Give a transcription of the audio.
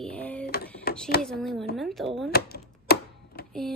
She is only 1 month old. And